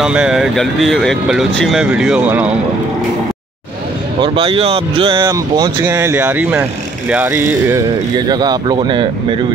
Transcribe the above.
मैं जल्दी एक बलोची में वीडियो बनाऊंगा। और भाइयों अब जो है हम पहुंच गए हैं लियारी में। लियारी ये जगह आप लोगों ने मेरी।